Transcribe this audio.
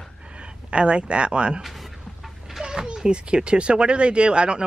I like that one. He's cute too. So what do they do? I don't know.